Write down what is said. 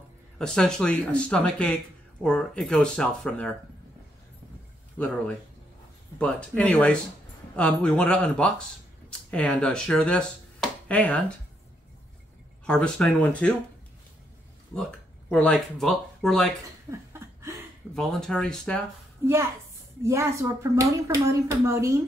Essentially a stomach ache, or it goes south from there. Literally. But anyways, we wanted to unbox and share this. And Harvest 912. Look, we're like voluntary staff. Yes, yes, we're promoting, promoting, promoting.